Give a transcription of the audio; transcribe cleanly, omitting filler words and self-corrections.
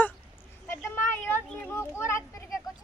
పెద్దమ్మ, ఈరోజు మేము కూరాకు పెరిగేకి.